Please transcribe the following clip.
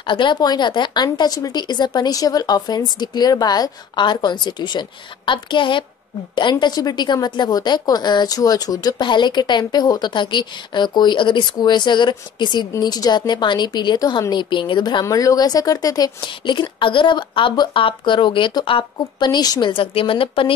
अगला पॉइंट आता है untouchability is a punishable offence declare by our constitution. अब क्या है, अनटचेबिलिटी का मतलब होता है छुआछूत, जो पहले के टाइम पे होता था कि कोई अगर इस कुएं से अगर किसी नीची जात ने पानी पी लिया तो हम नहीं पियेंगे, तो ब्राह्मण लोग ऐसा करते थे। लेकिन अगर अब आप करोगे तो आपको पनिश मिल सकती है, मतलब।